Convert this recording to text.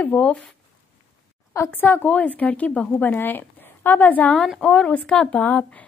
वो अक्सा को इस घर की बहू बनाए। अब अजान और उसका बाप।